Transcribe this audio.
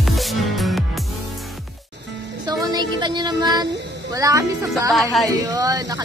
So kung nakikita nyo naman, wala kami sa bahay ngayon.